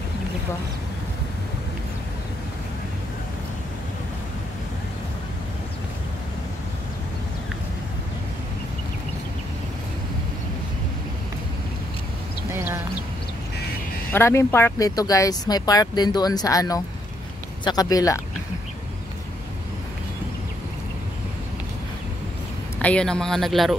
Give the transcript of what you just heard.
Diba? Ayan. Maraming park dito, guys. May park din doon sa ano, sa kabila. Ayun ang mga naglaro.